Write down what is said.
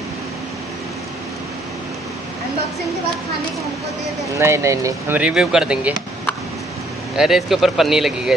Unboxing के बाद खाने को हमको दे दे। नहीं नहीं नहीं, हम रिव्यू कर देंगे। अरे इसके ऊपर पन्नी लगी गई।